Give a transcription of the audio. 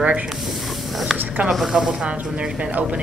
Direction. This has come up a couple times when there's been open.